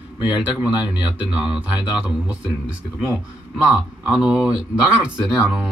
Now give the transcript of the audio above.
やりたくもないのにやってるのは、大変だなとも思ってるんですけども、まあ、だからっつってね、